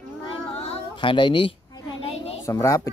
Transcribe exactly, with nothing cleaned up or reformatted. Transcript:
ផែនដីនេះសម្រាប់។